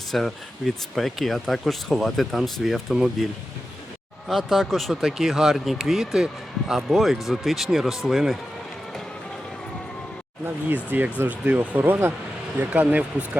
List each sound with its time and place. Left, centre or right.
0.1 s speech: centre
4.3 s speech: centre
10.9 s speech: right